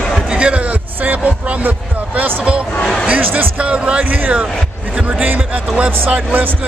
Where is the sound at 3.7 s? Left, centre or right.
Right.